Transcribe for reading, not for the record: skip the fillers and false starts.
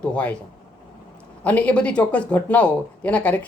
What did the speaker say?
હોય છે અને એ બધી ચોક્કસ ઘટનાઓ તેના કાર્ય.